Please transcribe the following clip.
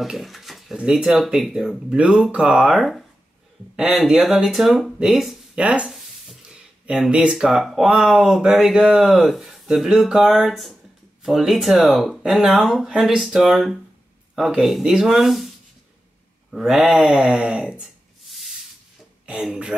Okay, the little pick the blue car, and the other little, this, yes? And this car. Wow, very good. The blue cards for little. And now Henry's turn. Okay, this one, red. And